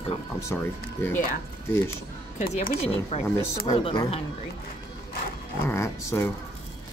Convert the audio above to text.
I'm sorry. Yeah. Fish. Because, yeah, we didn't eat breakfast, so we're a little hungry. All right, so.